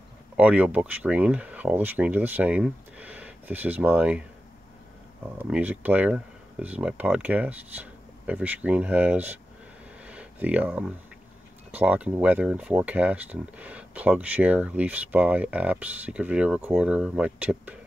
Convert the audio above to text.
Audiobook screen. All the screens are the same. This is my music player. This is my podcasts. Every screen has the clock and weather and forecast and PlugShare, Leaf Spy, apps, secret video recorder, my tip.